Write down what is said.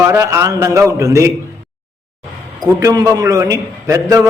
ఆనందంగా ఉంటుంది. కుటుంబంలోని పెద్దవారు.